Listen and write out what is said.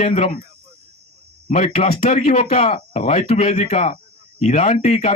కేంద్రం, మరి క్లస్టర్ కి ఒక రైతు వేదిక, ఇలాంటి.